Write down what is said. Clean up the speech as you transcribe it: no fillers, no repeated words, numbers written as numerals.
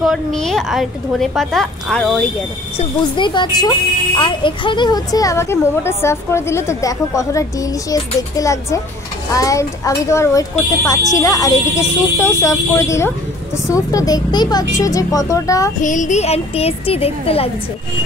নিয়ে আর একটু ধনে পাতা আর অরিগ্যানো। সো বুঝতেই পারছো। আর এখানে হচ্ছে আমাকে মোমোটা সার্ভ করে দিল। তো দেখো কতটা ডিলিশিয়াস দেখতে লাগছে, অ্যান্ড আমি তো আর ওয়েট করতে পারছি না। আর এদিকে স্যুপটাও সার্ভ করে দিল। তো স্যুপটা দেখতেই পাচ্ছ যে কতটা healthy and tasty দেখতে লাগছে।